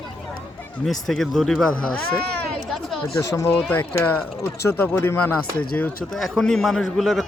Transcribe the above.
নিচ থেকে দড়ি বাঁধা আছে। এটা সম্ভবত একটা উচ্চতা পরিমাণ আছে, যে উচ্চতা এখনই মানুষগুলোর।